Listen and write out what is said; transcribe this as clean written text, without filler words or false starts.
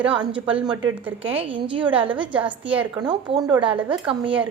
வெறும் 5 பல் மட்டும் எடுத்திருக்கேன். இஞ்சியோட அளவு ஜாஸ்தியாக இருக்கணும், பூண்டோட அளவு கம்மியாக.